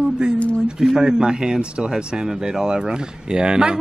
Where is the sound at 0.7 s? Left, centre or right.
Right.